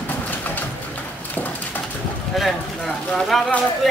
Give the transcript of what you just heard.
দাঁড়া, দাঁড়া, দাঁড়া, তুই।